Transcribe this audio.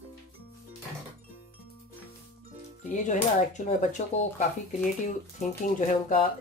तो ये जो है ना एक्चुअल में बच्चों को काफ़ी क्रिएटिव थिंकिंग जो है उनका।